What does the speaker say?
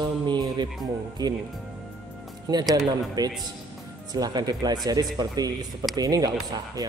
Semirip mungkin. Ini ada 6 page, silahkan dipelajari. Seperti ini nggak usah ya.